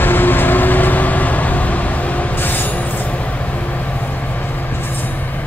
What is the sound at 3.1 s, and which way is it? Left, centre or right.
Vehicle, left.